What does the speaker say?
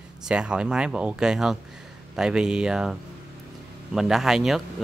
sẽ thoải mái và ok hơn. Tại vì mình đã thay nhớt.